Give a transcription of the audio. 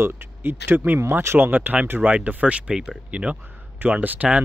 It took me much longer time to write the first paper, to understand.